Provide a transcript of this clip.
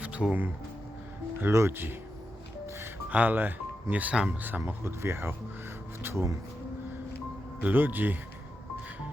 W tłum ludzi. Ale nie sam samochód wjechał w tłum ludzi.